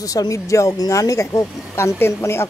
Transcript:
Social media og ngani kay ko content man ni ako.